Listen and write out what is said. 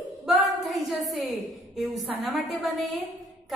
બંધ થઈ જશે. એવું શાના માટે બને?